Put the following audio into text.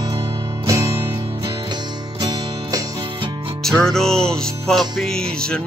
Turtles, puppies, and